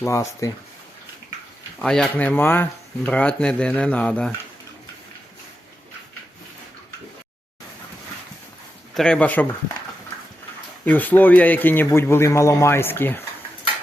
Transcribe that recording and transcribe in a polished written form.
Ласти. А як нема, брати ніде не треба. Треба, щоб і условия які-небудь були маломайські.